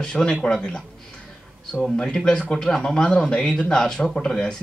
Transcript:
ಶೋನೇ ಕೊಡೋದಿಲ್ಲ. So multiplex ಕೊಟ್ಟರೆ ಅಮ್ಮಮ್ಮ ಅಂದರೆ ಒಂದು 5ರಿಂದ 6 ಶೋ ಕೊಟ್ಟರೆ ಜಾಸ್ತಿ.